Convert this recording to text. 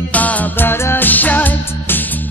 Barbara Shy.